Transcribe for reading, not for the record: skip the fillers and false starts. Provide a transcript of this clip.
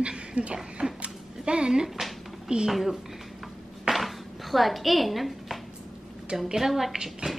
Okay, then you plug in, don't get electrocuted.